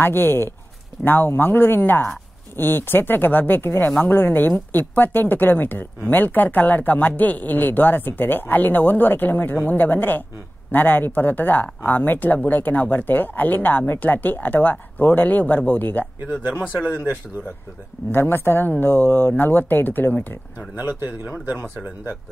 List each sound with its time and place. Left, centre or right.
0.0 s speech: left
16.8 s speech: right
18.1 s speech: left
20.7 s speech: right